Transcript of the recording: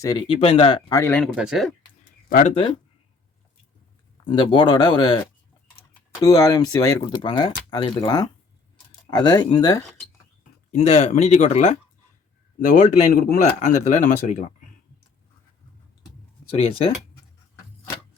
சரி, இப்போ இந்த ஆடியோ லைன் கொடுத்தாச்சு. இப்போ அடுத்து இந்த போர்டோட ஒரு 2 RMC wire கொடுத்துருப்பாங்க, அதை எடுத்துக்கலாம். அதை இந்த மினி டிகோடரில் இந்த வோல்ட் லைன் கொடுப்போம்ல, அந்த இடத்துல நம்ம சொருகிக்கலாம். சொருகியாச்சு.